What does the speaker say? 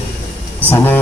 సమయం.